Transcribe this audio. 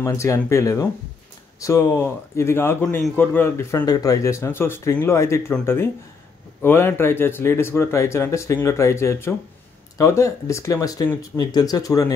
మంచిగా అనిపించలేదు. సో ఇది కాకుండా ఇంకోటి కూడా డిఫరెంట్గా ట్రై చేసినాను. సో స్ట్రింగ్లో అయితే ఇట్లుంటుంది, ఎవరైనా ట్రై చేయొచ్చు, లేడీస్ కూడా ట్రై చేయాలంటే స్ట్రింగ్లో ట్రై చేయొచ్చు. కాకపోతే డిస్క్లైమర్, స్ట్రింగ్ మీకు తెలుసా చూడండి.